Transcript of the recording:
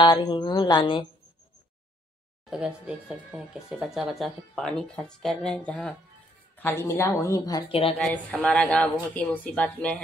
रही हूँ लाने। तो गाइस देख सकते हैं कैसे बचा बचा के पानी खर्च कर रहे हैं, जहाँ खाली मिला वहीं भर के रख। गाइस हमारा गांव बहुत ही मुसीबत में है।